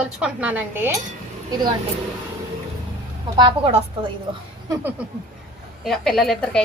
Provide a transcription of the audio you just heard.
ఒలుచుకుంటున్నానండి. ఇదిగోండి, మా పాప కూడా వస్తుంది. ఇదిగో, ఇక పిల్లలిద్దరికి.